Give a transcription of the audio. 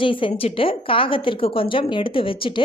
செஞ்சுட்டு காகத்திற்கு கொஞ்சம் எடுத்து வச்சுட்டு.